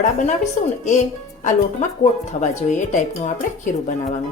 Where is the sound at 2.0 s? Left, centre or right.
Left.